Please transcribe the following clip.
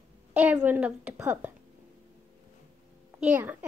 Everyone loved the pub. Yeah.